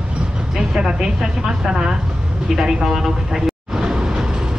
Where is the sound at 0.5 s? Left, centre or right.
Centre.